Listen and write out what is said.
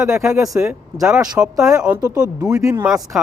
দেখা গেছে যারা সপ্তাহে অন্তত 2 দিন মাছ খান।